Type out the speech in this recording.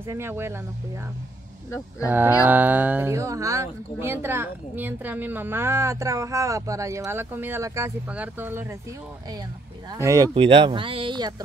Esa es mi abuela, nos cuidaba. Los crió, ajá. Mientras mi mamá trabajaba para llevar la comida a la casa y pagar todos los recibos, ella nos cuidaba. Ella cuidaba. Ajá, ella.